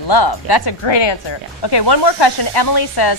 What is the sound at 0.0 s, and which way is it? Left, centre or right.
Speech, left.